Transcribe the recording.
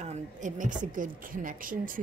It makes a good connection to